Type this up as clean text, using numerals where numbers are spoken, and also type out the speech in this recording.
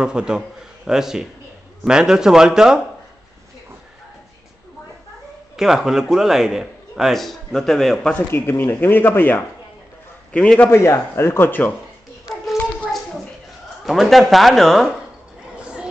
Foto. A ver si. ¿Me dan esta vuelta? ¿Qué vas? Con el culo al aire. A ver, no te veo. Pasa aquí, que mire cap allà. Que mire cap allà, al cotxe. Com en Tarzán, eh?